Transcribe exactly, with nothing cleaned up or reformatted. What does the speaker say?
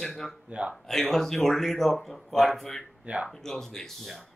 Center. Yeah. I was the only doctor qualified Yeah. in those days. Yeah.